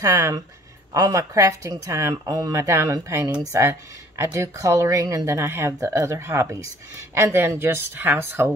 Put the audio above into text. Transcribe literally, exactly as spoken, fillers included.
Time, all my crafting time on my diamond paintings. I, I do coloring, and then I have the other hobbies, and then just household.